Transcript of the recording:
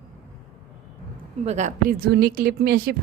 बघा, आपली जुनी क्लिप मी अशी.